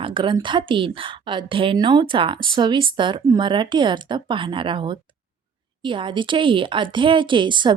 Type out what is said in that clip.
ग्रंथातील अध्याय 9चा सविस्तर मराठी अर्थ पाहणार आहोत. या आधीच्याही अध्यायाचे.